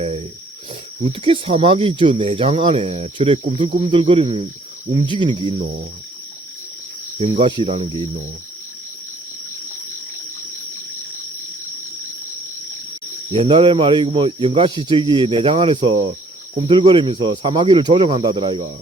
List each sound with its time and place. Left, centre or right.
1.0 s speech: right
7.2 s speech: right
13.3 s speech: right